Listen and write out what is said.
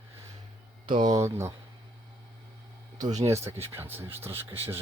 To no, to już nie jest taki śpiący, już troszkę się.